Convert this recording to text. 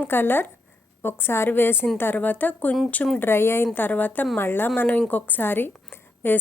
Colour ఒకసారి వేసిన తర్వాత కొంచెం డ్రై అయిన తర్వాత మళ్ళీ మనం ఇంకొకసారి.